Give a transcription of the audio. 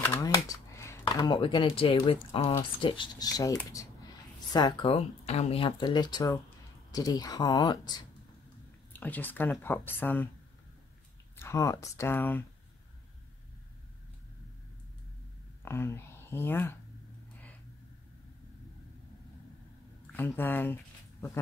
Guide. And what we're going to do with our stitched shaped circle, and we have the little Diddy heart, we're just going to pop some hearts down on here, and then we're going